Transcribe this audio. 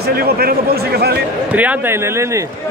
Σε λίγο, παίρνω το πόδι στο κεφάλι. 30 είναι, Ελένη.